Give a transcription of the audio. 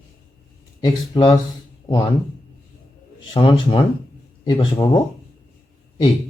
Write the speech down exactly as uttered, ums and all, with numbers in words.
X plus one সমান সমান এই পাশে পাবো এইট।